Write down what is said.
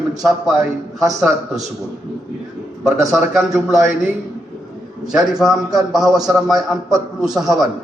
Mencapai hasrat tersebut. Berdasarkan jumlah ini, saya difahamkan bahawa seramai 40 usahawan.